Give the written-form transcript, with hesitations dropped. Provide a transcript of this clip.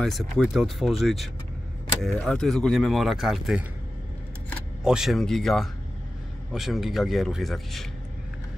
Sobie płytę otworzyć, ale to jest ogólnie memora karty 8 giga, 8 giga gierów jest jakiś.